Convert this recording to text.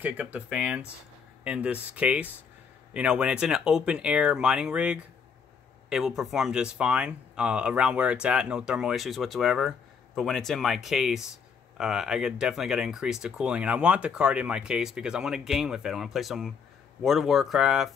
Kick up the fans in this case. You know, when it's in an open air mining rig, it will perform just fine around where it's at, no thermal issues whatsoever. But when it's in my case, I definitely got to increase the cooling. And I want the card in my case because I want to game with it. I want to play some World of Warcraft.